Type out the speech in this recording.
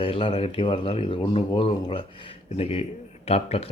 எல்லாம் நெகட்டிவாக இருந்தாலும் இது ஒன்று போதும் உங்களை இன்றைக்கி டாப்.